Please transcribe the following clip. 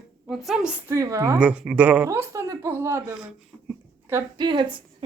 Оце мстиве, а? Ну, да. Просто не погладили. Капець.